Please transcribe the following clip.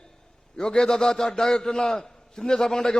योगेश दादा त्या डायरेक्टरना शिंदे साहेबांकडे.